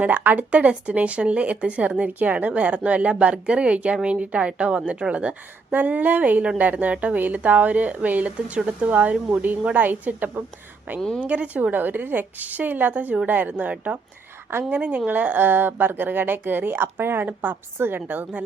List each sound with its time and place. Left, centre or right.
0.0 s speech: right
0.5 s speech: right
5.7 s speech: right